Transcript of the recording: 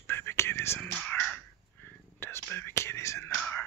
Baby kitties in there. Just baby kitties in there.